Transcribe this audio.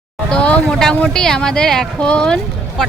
তো মোটামুটি আমাদের এখন।